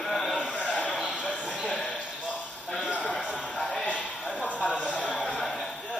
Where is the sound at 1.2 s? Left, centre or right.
Left.